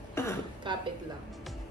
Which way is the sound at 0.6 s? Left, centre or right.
Centre.